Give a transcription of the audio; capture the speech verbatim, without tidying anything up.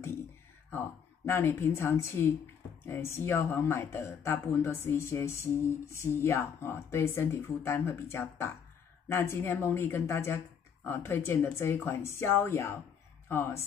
题。好，那你平常去呃西药房买的，大部分都是一些西西药，哈，对身体负担会比较大。那今天梦丽跟大家啊推荐的这一款逍遥，哦。